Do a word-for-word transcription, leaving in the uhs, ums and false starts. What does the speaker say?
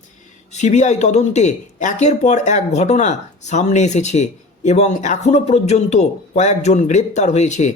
CBI তদন্তে একের পর এক ঘটনা সামনে এসেছে এবং এখনও পর্যন্ত কয়েকজন গ্রেপ্তার হয়েছে।